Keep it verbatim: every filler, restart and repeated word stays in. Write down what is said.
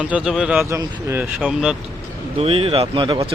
Launch যাবে রাজহংস সম্রাট দুই, রাত নয়টা পাঁচ।